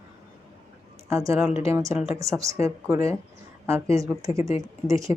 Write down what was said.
আর যারা অলরেডি আমার চ্যানেলটাকে সাবস্ক্রাইব করে আর ফেসবুক থেকে দেখে।